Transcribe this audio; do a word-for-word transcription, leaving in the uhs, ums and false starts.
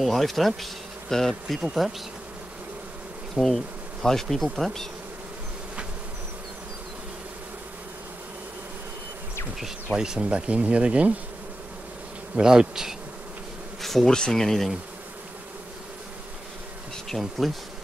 Hive traps, the beetle traps, small hive beetle traps. I just place them back in here again without forcing anything, just gently.